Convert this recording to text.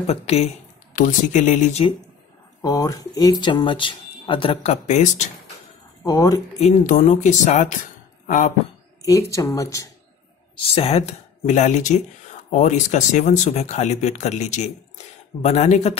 पत्ते तुलसी के ले लीजिए और 1 चम्मच अदरक का पेस्ट, और इन दोनों के साथ आप 1 चम्मच शहद मिला लीजिए और इसका सेवन सुबह खाली पेट कर लीजिए। बनाने का।